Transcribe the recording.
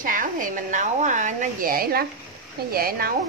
Sáo thì mình nấu nó dễ lắm, nó dễ nấu.